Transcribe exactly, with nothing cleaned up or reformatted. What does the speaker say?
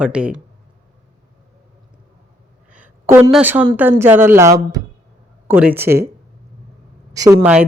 ঘটে। কন্যা সন্তান যারা লাভ করেছে, সেই মায়ের।